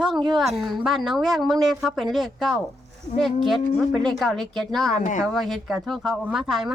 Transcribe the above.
ทงอยู่อันบ้านหนองแวงเบิ่งแน่เขาเป็นเลขเก้าเลขเจ็ดมันเป็นเลขเก้าเลขเจ็ดเนาะอันเขาว่าเฮ็ดกระทงเขาเอามาถ่ายมา